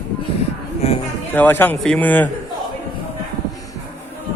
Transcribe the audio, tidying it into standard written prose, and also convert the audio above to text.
แต่ว่าช่างฝีมือ